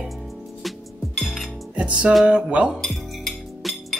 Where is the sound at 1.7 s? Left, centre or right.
Centre.